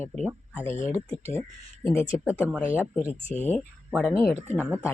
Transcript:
எப்படியும் அதை எடுத்துட்டு இந்த சிப்பத்தை முறையாக பிரித்து உடனே எடுத்து நம்ம.